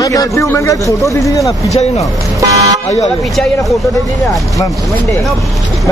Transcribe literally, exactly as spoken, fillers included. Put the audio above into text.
Happy women का एक photo दीजिए ना, पीछे आइए ना, आइए आइए। पीछे आइए ना, फोटो दे दीजिए। Ma'am. Monday.